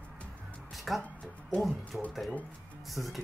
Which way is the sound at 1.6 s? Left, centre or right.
Centre.